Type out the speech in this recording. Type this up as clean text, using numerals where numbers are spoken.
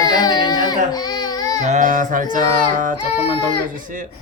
괜찮다, 괜찮다. 자, 살짝 조금만 돌려주세요.